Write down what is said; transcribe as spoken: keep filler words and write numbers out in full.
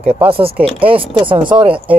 Lo que pasa es que este sensor